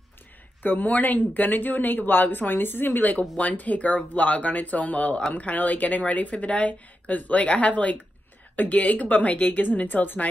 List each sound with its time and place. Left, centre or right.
0.6 s speech: left